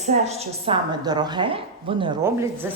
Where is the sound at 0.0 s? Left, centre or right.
Right.